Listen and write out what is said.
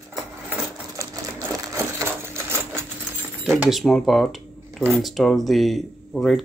Take the small part to install the red